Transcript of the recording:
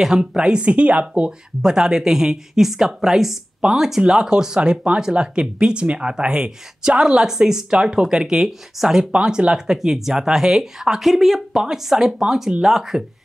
हम प्राइस ही आपको बता देते हैं। इसका प्राइस 5 लाख और 5.5 लाख के बीच में आता है। 4 लाख से स्टार्ट होकर के 5.5 लाख तक ये जाता है। आखिर में ये 5-5.5 लाख।